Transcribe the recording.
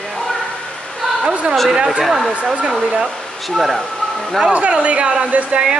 I was gonna lead out too on this. I was gonna lead out. She let out. No. I was gonna lead out on this, Diane.